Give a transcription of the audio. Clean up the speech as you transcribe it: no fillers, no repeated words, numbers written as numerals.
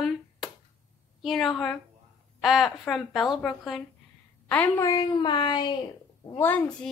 You know her, from Bella Brooklyn. I'm wearing my onesie.